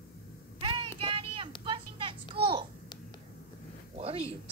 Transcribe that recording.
Hey, Daddy, I'm busing that school. What are you